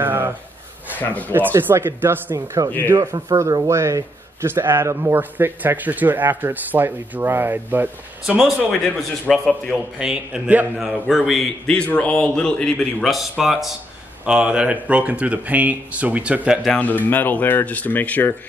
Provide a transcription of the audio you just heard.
Kind of a gloss. It's like a dusting coat. You do it from further away just to add a more thick texture to it after it's slightly dried. But so most of what we did was just rough up the old paint, and then these were all little itty bitty rust spots that had broken through the paint. So we took that down to the metal there just to make sure.